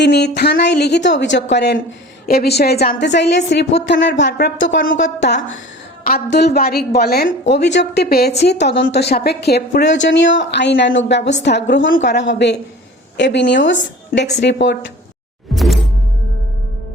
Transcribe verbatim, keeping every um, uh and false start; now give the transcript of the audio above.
তিনি থানায় লিখিত অভিযোগ করেন। এ বিষয়ে জানতে চাইলে শ্রীপুর থানার ভারপ্রাপ্ত কর্মকর্তা আব্দুল বারিক বলেন, অভিযোগটি পেয়েছি, তদন্ত সাপেক্ষে প্রয়োজনীয় আইনানুগ ব্যবস্থা গ্রহণ করা হবে। AB news desk report.